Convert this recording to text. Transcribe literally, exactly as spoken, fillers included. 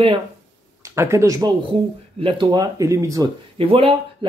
Akadosh Baruch Hu, la Torah et les mitzvot. Et voilà la